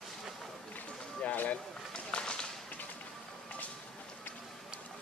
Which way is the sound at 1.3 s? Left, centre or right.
Left.